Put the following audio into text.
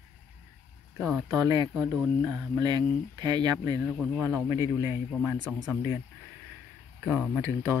ก็ตอนแรกก็โดนแมลงแทะยับเลยนะทุกคนเพราะว่าเราไม่ได้ดูแลอยู่ประมาณ 2-3 เดือน ก็มาถึงตอ